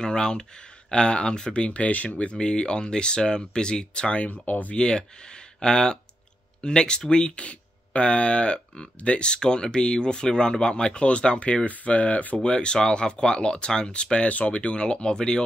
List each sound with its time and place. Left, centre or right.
0.0 s speech: centre; by 4.4 s left
4.5 s speech: left
4.7 s speech: left
12.4 s speech: left
14.2 s speech: left